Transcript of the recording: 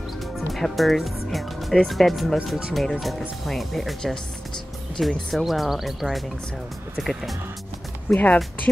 Some peppers. And this bed is mostly tomatoes at this point. They are just doing so well and thriving, so it's a good thing. We have two